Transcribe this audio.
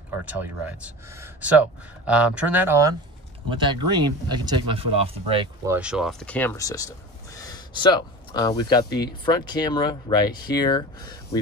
Or Tellurides. So turn that on. With that green, I can take my foot off the brake while I show off the camera system. So we've got the front camera right here.